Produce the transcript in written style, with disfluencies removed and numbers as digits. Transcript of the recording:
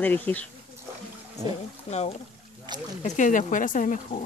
Dirigir. Sí, la obra. Es que desde afuera se ve mejor.